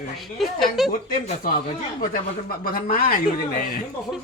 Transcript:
จังขุดเต็มกระสอบก็จิบ่จะบ่ทันมาอยู่จังไดเนี่ย